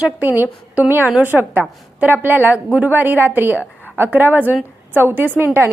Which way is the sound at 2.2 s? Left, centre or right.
Right.